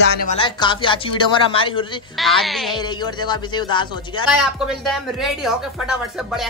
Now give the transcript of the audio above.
आने वाला है काफी अच्छी वीडियो में, हमारी हुर्री आज भी यहीं रहेगी। और देखो अभी से उदास हो चुकी है। आपको मिलते हैं हम रेडी होके फटाफट से बढ़िया।